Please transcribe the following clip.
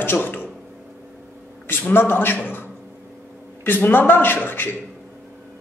Çoxdur. Biz bundan danışmırıq. Biz bundan danışırıq ki,